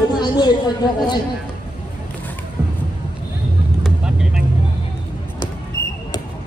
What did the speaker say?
20 dành cho Quảng Thành.